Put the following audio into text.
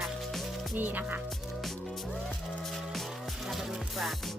นี่นะคะ เรามาดูดีกว่า